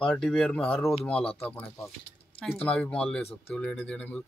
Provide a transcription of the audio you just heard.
Party wear में हर रोज माल आता है अपने पास, कितना भी माल ले सकते हो लेने देने में।